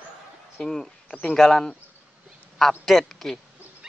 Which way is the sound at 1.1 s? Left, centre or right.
Left.